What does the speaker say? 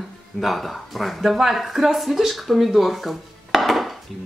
Да, правильно. Давай, как раз, видишь, к помидоркам. И